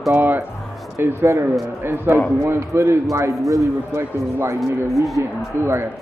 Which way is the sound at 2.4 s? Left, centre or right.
Right.